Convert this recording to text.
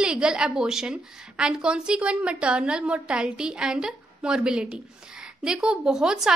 Illegal abortion and consequent maternal mortality and morbidity. देखो, बहुत सारे।